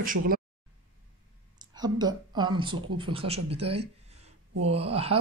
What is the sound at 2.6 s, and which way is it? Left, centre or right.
Speech, centre.